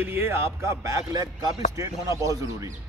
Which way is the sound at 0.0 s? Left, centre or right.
Right.